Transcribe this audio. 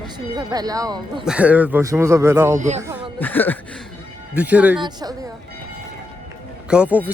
Başımıza bela oldu. Evet, başımıza bela oldu. Yapamadık. Bir kere Onlar çalıyor. Club.